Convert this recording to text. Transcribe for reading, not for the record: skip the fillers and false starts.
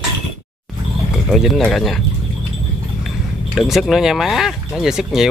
Đó dính rồi cả nhà. Đừng sức nữa nha má, nó về sức nhiều.